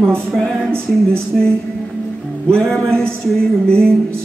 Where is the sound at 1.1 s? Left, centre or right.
Centre.